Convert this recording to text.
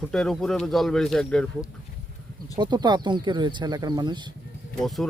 ফুটের উপরে জল বেড়েছে, 1-1.5 ফুট। কতটা আতঙ্কে রয়েছে এলাকার মানুষ? প্রচুর।